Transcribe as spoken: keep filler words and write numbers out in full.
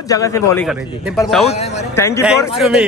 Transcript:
जगह से बॉलिंग कर रही थी। Saud, thank you for.